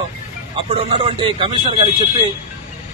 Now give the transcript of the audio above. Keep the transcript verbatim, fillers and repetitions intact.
అప్పుడు ఉన్నటువంటి కమిషనర్ గారికి చెప్పి.